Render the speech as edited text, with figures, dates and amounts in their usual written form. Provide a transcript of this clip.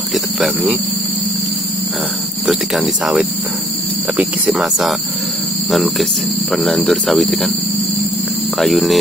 Ditebangi, nah, terus diganti sawit. Tapi kisih masa nganu guys, penandur sawit kan kayune.